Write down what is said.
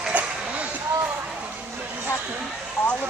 You have to eat all of